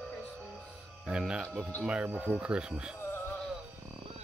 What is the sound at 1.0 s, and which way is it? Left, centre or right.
Speech, centre.